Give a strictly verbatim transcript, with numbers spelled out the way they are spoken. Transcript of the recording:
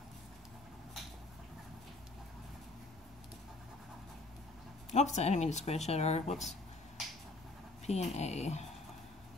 Oops, I didn't mean to scratch that R. Whoops. P and A.